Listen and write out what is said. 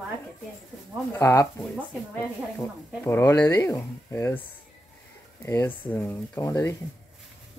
Que tiene que ser un hombre. Ah, pues. Que me vaya a fijar en una mujer. Por eso le digo, es, ¿cómo le dije?